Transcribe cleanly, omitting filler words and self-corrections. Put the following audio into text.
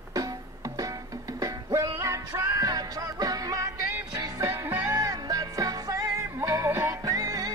Well, I tried to run my game. She said, man, that's the same old thing.